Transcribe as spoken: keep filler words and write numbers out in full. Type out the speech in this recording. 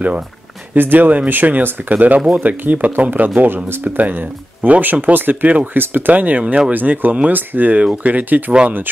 И сделаем еще несколько доработок и потом продолжим испытания. В общем, после первых испытаний у меня возникла мысль укоротить ванночку.